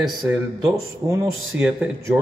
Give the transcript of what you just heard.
Es el 217 George.